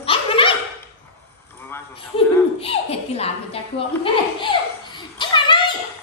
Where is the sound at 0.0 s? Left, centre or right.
Centre.